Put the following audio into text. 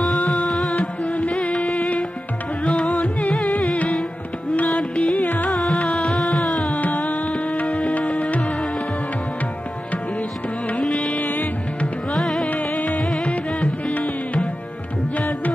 ने रोने न दिया। इश्क में गैरतें।